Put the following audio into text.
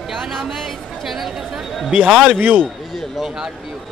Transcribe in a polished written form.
क्या नाम है इस चैनल का sir? Bihar view. Bihar view.